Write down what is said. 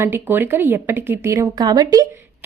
కోరికలు ఎప్పటికీ తీరవు. కాబట్టి.